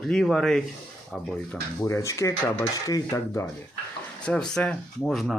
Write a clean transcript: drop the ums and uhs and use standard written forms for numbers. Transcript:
Варить, або і там бурячки, кабачки і так далі. Це все можна.